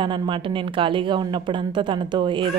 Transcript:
అనమాట. నేను ఖాళీగా ఉన్నప్పుడంతా తనతో ఏదో.